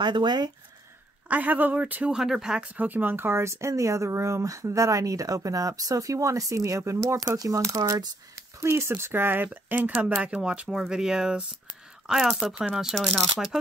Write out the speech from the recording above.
By the way, I have over 200 packs of Pokemon cards in the other room that I need to open up, so if you want to see me open more Pokemon cards, please subscribe and come back and watch more videos. I also plan on showing off my